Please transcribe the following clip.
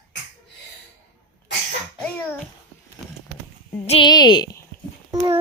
D.